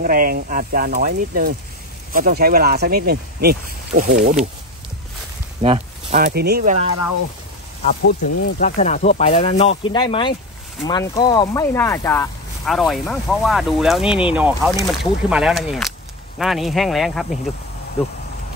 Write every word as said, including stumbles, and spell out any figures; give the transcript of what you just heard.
แรงอาจจะน้อยนิดนึง ก็ต้องใช้เวลาสักนิดนึงนี่โอ้โหดู นะอ่าทีนี้เวลาเรา พูดถึงลักษณะทั่วไปแล้วนะหน่อกินได้ไหมมันก็ไม่น่าจะอร่อยมั้งเพราะว่าดูแล้วนี่นี่หน่อเขานี่มันชูดขึ้นมาแล้วนะนี่ หน้านี้แห้งแล้งครับนี่ดูดู